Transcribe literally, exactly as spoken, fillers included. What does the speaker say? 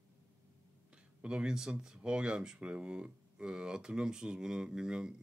Bu da Vincent Ho gelmiş buraya. Bu e, hatırlıyor musunuz bunu bilmiyorum.